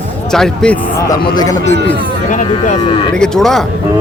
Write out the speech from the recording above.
4 piece, তার মধ্যে এখানে 2 পিস। এখানে দুটো আছে। এটা কি জোড়া?